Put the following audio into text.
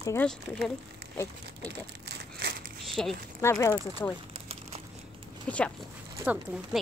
Hey guys, ready? Right there. Shetty. Not real, it's a toy. Good job. Something.